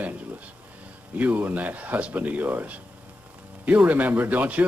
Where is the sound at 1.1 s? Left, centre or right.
Right.